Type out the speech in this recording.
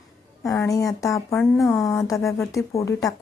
आणि आता आपण तव्यावरती पोळी टाकू.